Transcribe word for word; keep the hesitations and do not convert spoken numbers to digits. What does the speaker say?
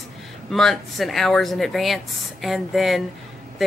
Months and hours in advance, and then